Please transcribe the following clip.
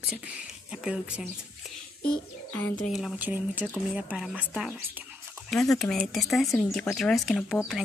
La producción. Y adentro de la mochila hay mucha comida para más tarde que vamos a comer. Lo que me detesta es 24 horas que no puedo planear.